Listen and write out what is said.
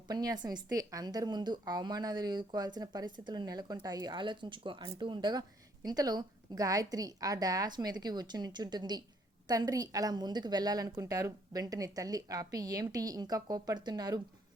ఉపన్యాసం ఇస్తే అందరి ముందు అవమానాలు ఎదుర్కోవాల్సిన పరిస్థితులు నెలకొంటాయి, ఆలోచించుకో అంటూ ఉండగా ఇంతలో గాయత్రి ఆ డయాస్ మీదకి వచ్చి నుంచుంటుంది. తండ్రి అలా ముందుకు వెళ్ళాలనుకుంటారు. వెంటనే తల్లి ఆపి, ఏమిటి ఇంకా కోప్పడుతున్నారు?